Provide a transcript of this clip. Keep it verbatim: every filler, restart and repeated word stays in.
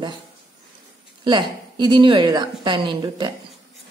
അല്ലേ? ഇതിനും എഴുതാം ten into ten.